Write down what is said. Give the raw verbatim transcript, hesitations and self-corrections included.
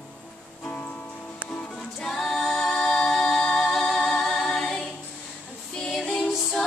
And I, I'm feeling so.